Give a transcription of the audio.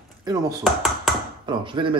Et le morceau. Alors, je vais les mettre.